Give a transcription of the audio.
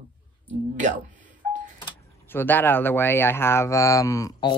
Go. So with that out of the way, I have all